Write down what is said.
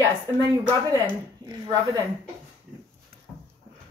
Yes, and then you rub it in. You rub it in.